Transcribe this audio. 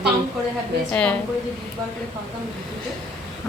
Pump করে, হ্যাঁ, বেশ পাম্প করে যে দুধ বার করে খাওয়াতাম দুধকে।